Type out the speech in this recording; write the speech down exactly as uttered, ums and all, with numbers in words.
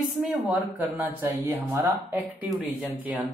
इसमें वर्क करना चाहिए हमारा एक्टिव रीजन के अंदर।